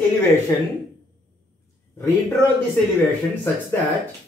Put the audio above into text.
Elevation, redraw this elevation such that